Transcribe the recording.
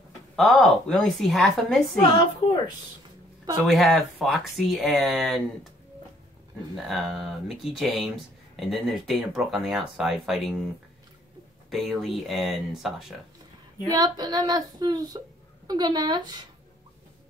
Oh, we only see half of Missy. Well, of course. So we have Foxy and Mickie James, and then there's Dana Brooke on the outside fighting Bayley and Sasha. Yep, and that match was a good match.